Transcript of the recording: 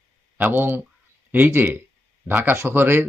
এবং এই যে ঢাকা শহরের